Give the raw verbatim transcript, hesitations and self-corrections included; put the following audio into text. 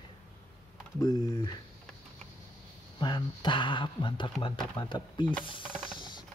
Beuh. Mantap, mantap, mantap, mantap. Peace.